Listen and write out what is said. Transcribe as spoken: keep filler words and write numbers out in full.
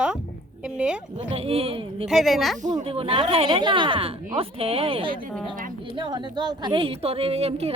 এমনি? খাই দেয় না? ফুল দিব না, খাই দেয় না, অস্থে এই তোরে এমকি।